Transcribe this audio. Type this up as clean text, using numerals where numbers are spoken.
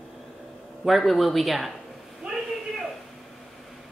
Work with what we got. What did you do?